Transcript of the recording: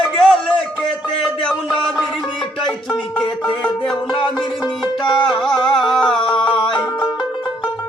গেলে কেতে দেও না মিরমিটাই, তুমি কেতে দেও না মিরমিটাই।